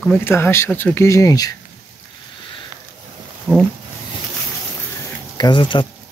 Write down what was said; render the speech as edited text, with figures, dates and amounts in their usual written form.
Como é que tá rachado isso aqui, gente? Bom, a casa tá